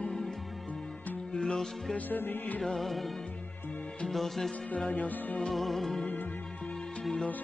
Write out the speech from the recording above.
Los que se miran, dos extraños son los.